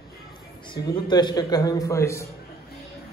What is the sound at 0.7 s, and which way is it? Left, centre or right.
A man's voice, centre.